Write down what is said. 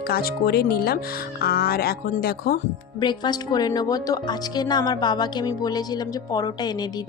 কাজ করে নিলাম। আর এখন দেখো ব্রেকফাস্ট করে নেবো। তো আজকে না আমার বাবাকে আমি বলেছিলাম যে পরোটা এনে দিতে।